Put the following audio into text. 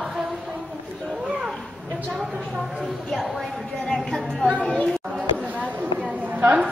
Ja, und.